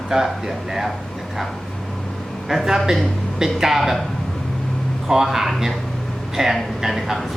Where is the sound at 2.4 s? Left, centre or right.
Centre.